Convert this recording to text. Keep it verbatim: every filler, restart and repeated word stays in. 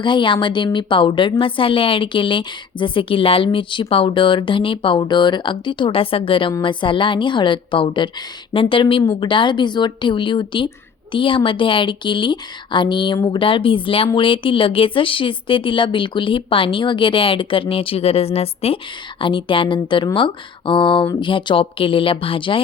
बघा, यामध्ये मी पावडर्ड मसाले ॲड केले, जसे की लाल मिरची पावडर, धने पावडर, अगदी थोडासा गरम मसाला आणि हळद पावडर. नंतर मी मुगडाळ भिजवत ठेवली होती, ती ह्यामध्ये ॲड केली आणि मुगडाळ भिजल्यामुळे ती लगेचच शिजते, तिला बिलकुलही पाणी वगैरे ॲड करण्याची गरज नसते. आणि त्यानंतर मग ह्या चॉप केलेल्या भाज्या.